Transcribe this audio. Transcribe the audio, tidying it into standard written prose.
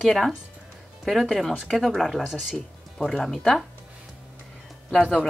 Quieras, pero tenemos que doblarlas así por la mitad. Las